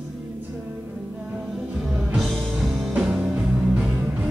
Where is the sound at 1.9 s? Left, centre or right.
Centre.